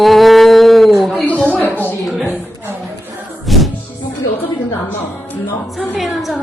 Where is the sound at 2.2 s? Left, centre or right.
Right.